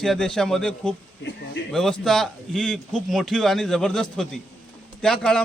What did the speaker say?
या देशामध्ये खूप व्यवस्था ही खूप मोठी आणि जबरदस्त होती. त्या काळामध्ये.